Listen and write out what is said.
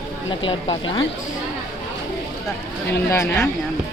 இந்த கலர் பார்க்கலாம். முந்தான.